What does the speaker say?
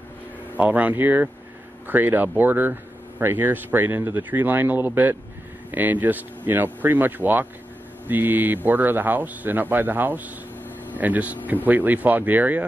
All around here, create a border right here, spray it into the tree line a little bit, and just, you know, pretty much walk the border of the house and up by the house and just completely fog the area.